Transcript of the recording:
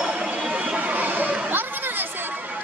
Arkadaşlar.